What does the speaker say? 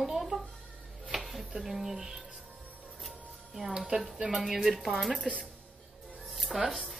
Loba. Un tad viņi ir. Jā, un tad man jau ir panna, kas karst.